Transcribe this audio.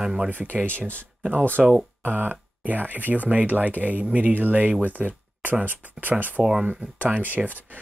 Modifications. And also, yeah, if you've made like a MIDI delay with the transform Timeshift,